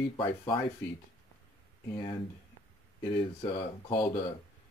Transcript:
Feet by 5 feet, and it is called a